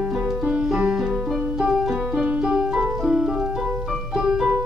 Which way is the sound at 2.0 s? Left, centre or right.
Right.